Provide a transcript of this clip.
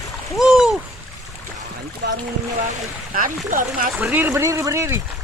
Wuh. Nah, itu baru minumnya, Bang. Tadi itu baru masuk. Berdiri, berdiri, berdiri.